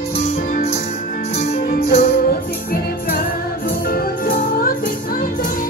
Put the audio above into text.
ज्योति प्रभु ज्योति।